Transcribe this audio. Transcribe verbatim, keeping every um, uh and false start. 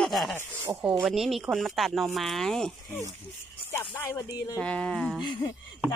โอ้โห วันนี้มีคนมาตัดหน่อไม้ จับได้พอดีเลย อ่า